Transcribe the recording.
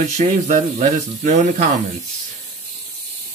Shaves, let us know in the comments.